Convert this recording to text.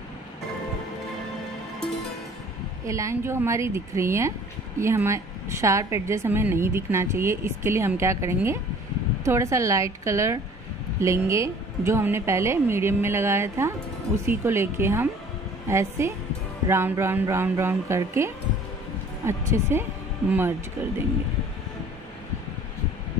ये लाइन जो हमारी दिख रही है, ये हमारे शार्प एडजस्ट हमें नहीं दिखना चाहिए। इसके लिए हम क्या करेंगे, थोड़ा सा लाइट कलर लेंगे जो हमने पहले मीडियम में लगाया था, उसी को लेके हम ऐसे round round round round करके अच्छे से मर्ज कर देंगे।